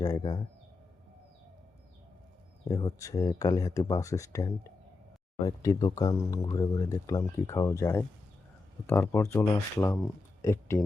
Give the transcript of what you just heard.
জায়গা। এ হচ্ছে Kalihati bus stand. কয়েকটি দোকান ঘুরে ঘুরে দেখলাম কি খাওয়া যায়। তারপর চলে আসলাম একটি।